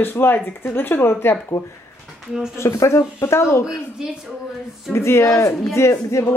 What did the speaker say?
Владик, ты для чего дала тряпку? Ну, что ты протер потолок? Где была.